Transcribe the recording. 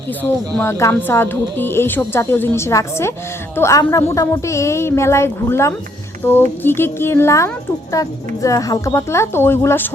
কিছু গামছা, ধুতি এইসব জাতীয় জিনিস রাখছে। তো আমরা মোটামুটি এই মেলায় ঘুরলাম। তো কি কি কিনলাম টুকটাক হালকা পাতলা, তো ওইগুলা।